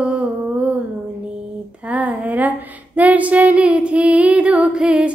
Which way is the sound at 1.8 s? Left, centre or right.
Right.